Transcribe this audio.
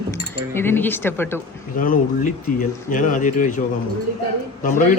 ഇതെനിക്ക് ഇഷ്ടപ്പെട്ടു. ഇതാണ് ഉള്ളിത്തീയൽ. ഞാൻ ആദ്യമായിട്ട് കഴിച്ചു നോക്കാൻ പോകുന്നത്. നമ്മുടെ വീട്ടിൽ.